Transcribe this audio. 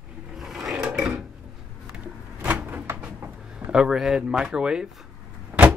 Overhead microwave.